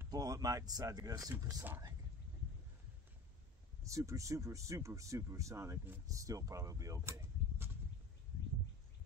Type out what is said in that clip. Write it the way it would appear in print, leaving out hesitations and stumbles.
Bullet might decide to go supersonic. Super, super, super, supersonic, and it'd still probably be okay.